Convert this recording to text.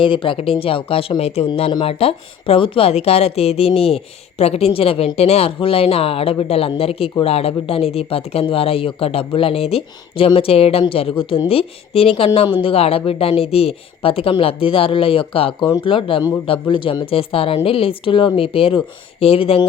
ప్రకటించే అవకాశం అయితే ఉందన్నమాట. ప్రభుత్వ అధికార తేదీని ప్రకటించిన వెంటనే అర్హులైన ఆడబిడ్డలందరికీ కూడా ఆడబిడ్డ నిధి పథకం ద్వారా ఈ యొక్క డబ్బులు అనేది జమ చేయడం జరుగుతుంది. దీనికన్నా ముందుగా ఆడబిడ్డ నిధి పథకం లబ్ధిదారుల యొక్క అకౌంట్లో డబ్బులు జమ చేస్తారండి. లిస్టులో మీ పేరు ఏ విధంగా